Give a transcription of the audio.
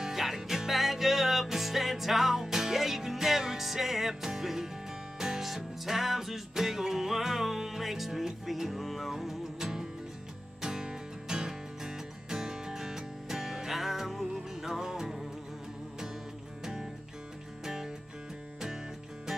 Gotta get back up and stand tall. Yeah, you can never accept defeat. Sometimes this big old world makes me feel alone, but I'm moving on.